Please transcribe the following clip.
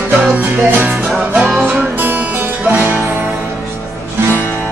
特別な only one。